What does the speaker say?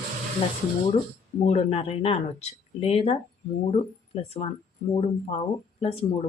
Plus 3, 3.5 అయినా అనొచ్చు. లేదా 3 ప్లస్ 1, 3.25 ప్లస్ 3.